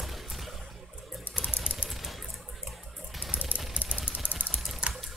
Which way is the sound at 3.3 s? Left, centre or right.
Right.